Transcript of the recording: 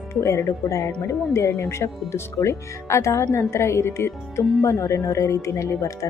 ಎರಡು ಕೂಡ ಆ್ಯಡ್ ಮಾಡಿ 1-2 ನಿಮಿಷ ಕುದಿಸ್ಕೊಳ್ಳಿ. ಅದಾದ ನಂತರ ಈ ರೀತಿ ತುಂಬ ನೊರೆ ನೊರೆ ರೀತಿಯಲ್ಲಿ ಬರ್ತಾ.